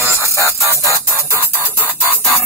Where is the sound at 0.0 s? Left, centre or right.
Right.